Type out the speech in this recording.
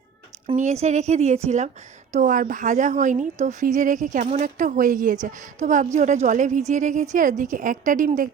নিয়ে এসে রেখে দিয়েছিলাম, তো আর ভাজা হয়নি, তো ফ্রিজে রেখে কেমন একটা হয়ে গিয়েছে। তো ভাবছি ওটা জলে ভিজিয়ে রেখেছি, আর এদিকে একটা ডিম।